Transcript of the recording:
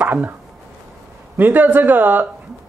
啊，你的这个。